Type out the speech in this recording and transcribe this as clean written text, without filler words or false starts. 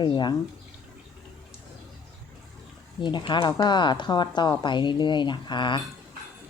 ลือง นี่นะคะเราก็ทอดต่อไปเรื่อยๆนะคะ